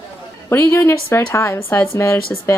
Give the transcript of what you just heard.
What do you do in your spare time besides manage this band?